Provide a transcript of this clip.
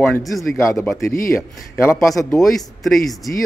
Desligada a bateria, ela passa 2, 3 dias.